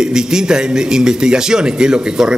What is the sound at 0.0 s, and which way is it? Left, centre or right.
A man's voice, centre.